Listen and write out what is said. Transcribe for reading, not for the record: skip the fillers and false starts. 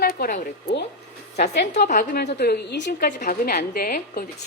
날 거라 그랬고, 자, 센터 박으면서도 여기 인심까지 박으면 안 돼. 그럼 이제.